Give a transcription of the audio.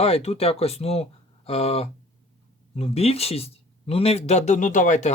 І тут якось, ну, більшість, ну, не, да, ну давайте.